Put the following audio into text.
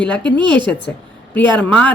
মহিলাকে নিয়ে এসেছে। প্রিয়ার মা।